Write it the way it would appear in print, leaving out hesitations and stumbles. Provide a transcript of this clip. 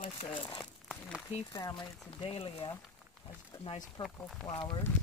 It's in the pea family, it's a dahlia. Has nice purple flowers.